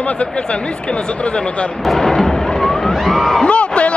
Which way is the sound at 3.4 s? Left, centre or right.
Left.